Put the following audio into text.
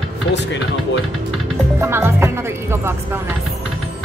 Full screen it, homeboy. Come on, let's get another Eagle Bucks bonus.